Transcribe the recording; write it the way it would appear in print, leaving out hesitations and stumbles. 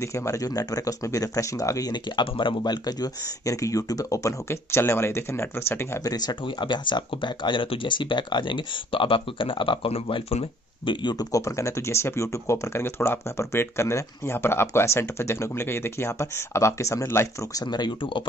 देखिए हमारा जो नेटवर्क है उसमें भी रिफ्रेशिंग आ गई, यानी कि अब हमारा मोबाइल का जो यानी कि यूट्यूब है ओपन होकर चलने वाला है। देखिए नेटवर्क सेटिंग है रीसेट हो गई। अब यहाँ से आपको बैक आ जाना है। तो जैसे ही बैक आ जाएंगे तो अब आपको करना है, अब आपको अपने मोबाइल फोन में यूट्यूब को ओपन करना है। तो जैसे आप यूट्यूब को ओपन करेंगे थोड़ा आपको यहाँ पर वेट करना है। यहाँ पर आपको ऐसा इंटरफेस देखने को मिलेगा। ये देखिए यहाँ पर अब आपके सामने लाइव प्रूफ के साथ मेरा यूट्यूब ओपन।